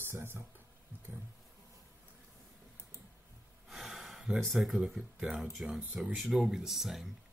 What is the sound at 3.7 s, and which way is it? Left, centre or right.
Gasp, centre.